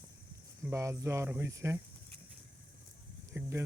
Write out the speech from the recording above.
বা জ্বর হয়েছে, দেখবেন।